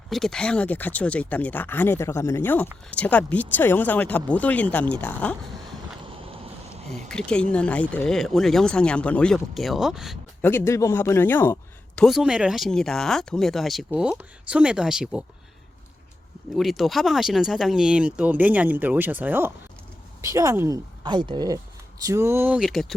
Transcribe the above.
이렇게 다양하게 갖추어져 있답니다. 안에 들어가면은요, 제가 미처 영상을 다 못 올린답니다. 예, 그렇게 있는 아이들 오늘 영상에 한번 올려볼게요. 여기 늘봄 화분은요, 도소매를 하십니다. 도매도 하시고 소매도 하시고, 우리 또 화방하시는 사장님 또 매니아님들 오셔서요, 필요한 아이들 쭉 이렇게.